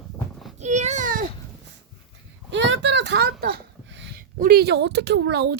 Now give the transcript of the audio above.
예. 얘들아, 다 왔다. 우리 이제 어떻게 올라오지?